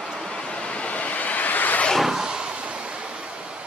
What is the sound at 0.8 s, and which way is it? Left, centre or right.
Vehicle, left.